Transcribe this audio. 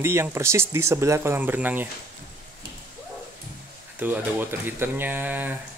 Yang persis di sebelah kolam berenangnya. Tuh ada water heaternya.